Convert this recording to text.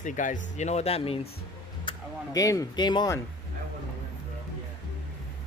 Guys, you know what that means. Game on. I want to win, bro. Yeah.